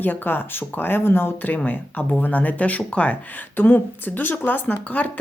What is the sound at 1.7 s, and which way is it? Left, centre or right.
Speech, left.